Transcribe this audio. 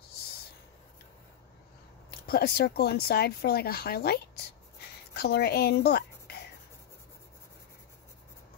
Put a circle inside for like a highlight. Color it in black.